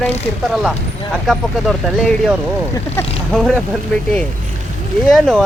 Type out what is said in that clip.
Friends ಇರ್ತಾರಲ್ಲ, ಅಕ್ಕಪಕ್ಕದವ್ರು ತಲೆ ಹಿಡಿಯೋರು, ಅವರೇ ಬಂದ್ಬಿಟ್ಟು ಏನು.